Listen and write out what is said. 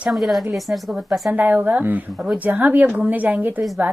अच्छा मुझे लगा कि लिसनर्स को बहुत पसंद आया होगा और वो जहां भी अब घूमने जाएंगे तो इस बात।